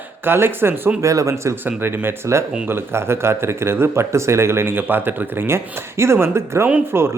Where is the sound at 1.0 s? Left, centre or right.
Right.